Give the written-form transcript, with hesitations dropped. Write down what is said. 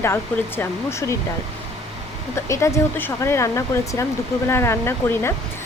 ডাল করেছিলাম, মুসুরির ডাল। তো এটা যেহেতু সকালে রান্না করেছিলাম, দুপুরবেলা রান্না করি না।